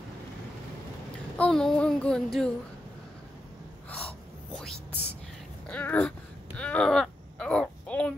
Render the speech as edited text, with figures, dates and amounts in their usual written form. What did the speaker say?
I don't know what I'm gonna do. Wait.